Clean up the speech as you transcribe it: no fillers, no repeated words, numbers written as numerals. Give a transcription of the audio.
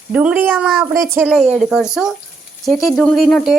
ડુંગળી આમાં આપણે છેલ્લે એડ કરશું, જેથી ડુંગળીનો ટેસ્ટ.